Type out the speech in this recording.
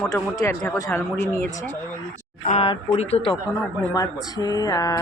মোটামুটি এক ঝাঁকো ঝালমুড়ি নিয়েছে। আর পরি তো তখনও ঘুমাচ্ছে। আর।